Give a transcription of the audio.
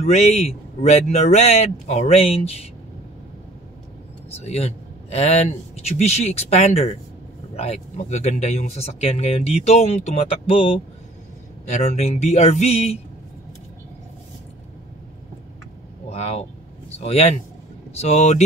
Ray, red na red, orange. So yun. And Mitsubishi Xpander. Right, magaganda yung sasakyan ngayon ditong tumatakbo. Meron ring BRV. Wow. So yan. So